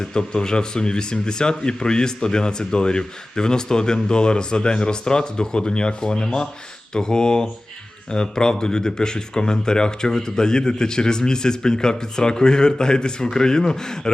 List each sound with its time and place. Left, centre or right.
0.1 s speech: centre